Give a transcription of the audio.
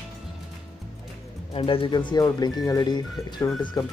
And as you can see, our blinking LED experiment is complete.